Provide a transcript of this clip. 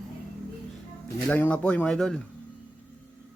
Tingnan lang yung apoy mga idol.